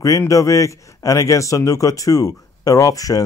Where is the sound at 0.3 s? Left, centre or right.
Left.